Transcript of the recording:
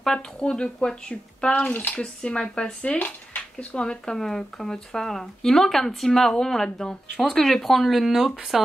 Pas trop de quoi tu parles, de ce que c'est mal passé. Qu'est-ce qu'on va mettre comme autre fard là? Il manque un petit marron là-dedans. Je pense que je vais prendre le Nope, c'est un